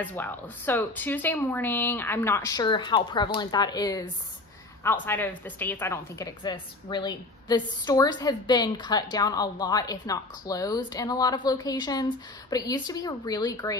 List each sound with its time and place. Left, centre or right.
0.0 s a woman's voice: centre